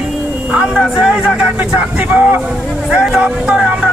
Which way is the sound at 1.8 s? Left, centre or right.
Right.